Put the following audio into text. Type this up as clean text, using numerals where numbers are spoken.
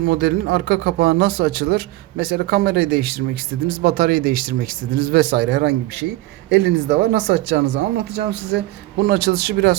Modelinin arka kapağı nasıl açılır? Mesela kamerayı değiştirmek istediniz, bataryayı değiştirmek istediniz vesaire, herhangi bir şeyi elinizde var. Nasıl açacağınızı anlatacağım size. Bunun açılışı biraz